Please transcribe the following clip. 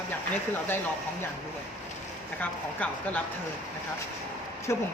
ยางอันนี้คือเราได้ล้อพร้อมยางด้วย นะครับของเก่าก็รับ turn นะครับ เชื่อผม.